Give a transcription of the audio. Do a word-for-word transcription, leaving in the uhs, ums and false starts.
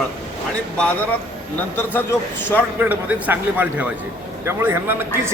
आणि बाजारात नंतरचा जो शॉर्ट पिरियडमध्ये चांगले माल ठेवायचे, त्यामुळे ह्यांना नक्कीच.